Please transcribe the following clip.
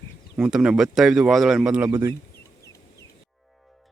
હું તમને બતાવી દઉં વાદળા ને બાદળા બધું.